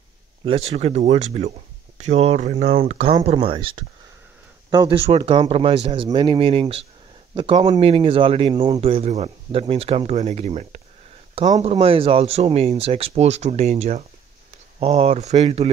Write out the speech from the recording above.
Let's look at the words below. Pure, renowned, compromised. Now this word compromised has many meanings. The common meaning is already known to everyone. That means come to an agreement. Compromise also means exposed to danger or fail to live.